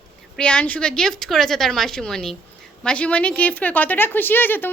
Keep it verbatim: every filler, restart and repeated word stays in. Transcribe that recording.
প্রিয়াংশুকে gift করেছে তার মাসিমণি। মাসিমণি gift করে কতটা খুশি হয়েছে তুমি?